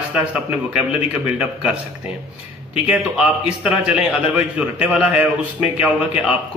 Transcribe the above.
आहिस्ता आहिस्ता अपने वोकेबलरी का बिल्डअप कर सकते हैं। ठीक है, तो आप इस तरह चलें। अदरवाइज जो रट्टे वाला है उसमें क्या होगा कि आपको